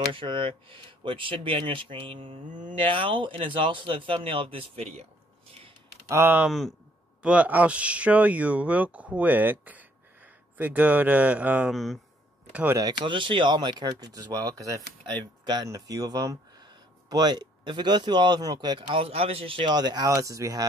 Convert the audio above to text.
Sorcerer, which should be on your screen now, and is also the thumbnail of this video. But I'll show you real quick. If we go to Codex, I'll just show you all my characters as well, because I've gotten a few of them. But if we go through all of them real quick, I'll obviously show you all the Alices we have.